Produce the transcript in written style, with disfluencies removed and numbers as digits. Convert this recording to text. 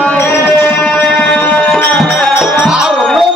ఆ రెండో.